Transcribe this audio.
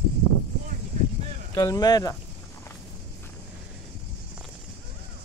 Καλημέρα.